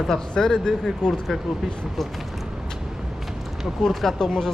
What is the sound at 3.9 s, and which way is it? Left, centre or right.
Speech, centre.